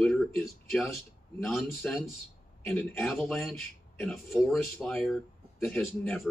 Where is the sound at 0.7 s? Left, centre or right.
Centre.